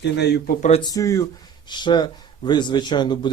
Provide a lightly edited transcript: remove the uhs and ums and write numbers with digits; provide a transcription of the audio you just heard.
Нею попрацюю. Ще ви, звичайно, будете.